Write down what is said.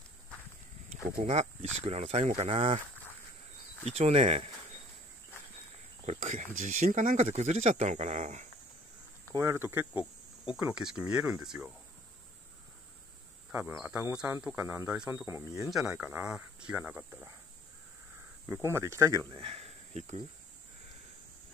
ここが石倉の最後かな。一応ね、これ地震かなんかで崩れちゃったのかな。こうやると結構奥の景色見えるんですよ。多分愛宕山とか南大山とかも見えんじゃないかな、木がなかったら。向こうまで行きたいけどね。行く？